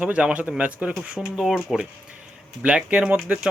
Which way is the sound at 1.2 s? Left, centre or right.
Centre.